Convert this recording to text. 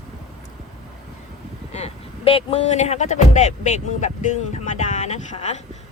เบรกมือนะคะก็จะเป็นแบบเบรกมือแบบดึงธรรมดานะคะ